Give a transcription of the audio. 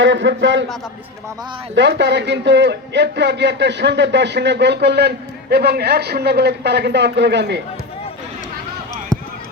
Football দল তারা কিন্তু একটু আগে একটা সুন্দর দর্শনীয় গোল করলেন এবং 1-0 গোলে তারা কিন্তু অগ্রগামী।